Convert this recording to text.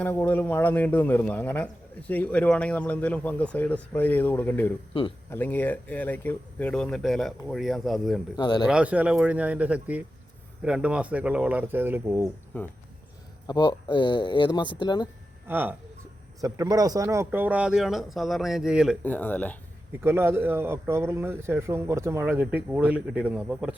അങ്ങനെ കൂടുതൽ മഴ നീണ്ടു നിന്നിരുന്നു. അങ്ങനെ വരുവാണെങ്കിൽ നമ്മൾ എന്തെങ്കിലും ഫംഗസൈഡ് സ്പ്രേ ചെയ്ത് കൊടുക്കേണ്ടി വരും. അല്ലെങ്കിൽ ഇലയ്ക്ക് കേട് വന്നിട്ട് ഇല ഒഴിയാൻ സാധ്യതയുണ്ട്. പ്രാവശ്യം ഇല ഒഴിഞ്ഞാൽ അതിന്റെ ശക്തി 2 മാസത്തേക്കുള്ള വളർച്ച അതിൽ പോകും. അപ്പോൾ ഏത് മാസത്തിലാണ്? സെപ്റ്റംബർ അവസാനം ഒക്ടോബർ ആദ്യമാണ് സാധാരണ ഞാൻ ചെയ്യൽ. അതല്ലേ. ഇക്കൊല്ലം അത് ഒക്ടോബറിന് ശേഷവും കുറച്ച് മഴ കിട്ടി, കൂടുതൽ കിട്ടിയിരുന്നു. അപ്പോൾ കുറച്ച്.